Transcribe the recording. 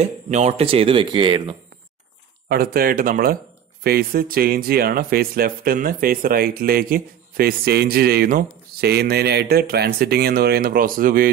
Not ചെയ്ത് വെക്കുകയായിരുന്നു. അടുത്തതായിട്ട് നമ്മൾ ഫേസ് ചേഞ്ച് ചെയ്യാണ്. ഫേസ് ലെഫ്റ്റ് നിന്ന് ഫേസ് റൈറ്റിലേക്ക് ഫേസ് ചേഞ്ച് ചെയ്യുന്നു. ചെയ്യുന്നതിനായിട്ട് ട്രാൻസിറ്റിംഗ് എന്ന് പറയുന്ന പ്രോസസ്സ് ഉപയോഗിച്ച്.